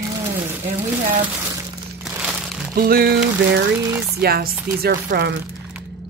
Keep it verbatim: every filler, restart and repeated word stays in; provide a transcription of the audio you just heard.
Okay, and we have blueberries. Yes, these are from